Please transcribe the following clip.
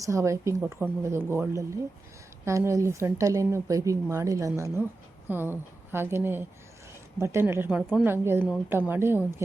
ಸಹ ಪೈಪಿಂಗ್ ಕೊಟ್ಕೊಂಡು ಬಿಡೋದು ಗೋಲ್ಡಲ್ಲಿ. ನಾನು ಇಲ್ಲಿ ಫ್ರಂಟಲ್ಲೇನು ಪೈಪಿಂಗ್ ಮಾಡಿಲ್ಲ ನಾನು. ಹಾಗೆಯೇ ಬಟ್ಟೆನ ಅಡ್ಜಸ್ಟ್ ಮಾಡ್ಕೊಂಡು ಹಂಗೆ ಅದನ್ನು ಉಲ್ಟಾ ಮಾಡಿ ಒಂದು.